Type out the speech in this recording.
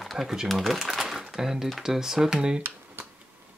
Packaging of it, and it certainly